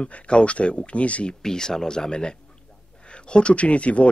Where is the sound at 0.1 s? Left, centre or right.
Left.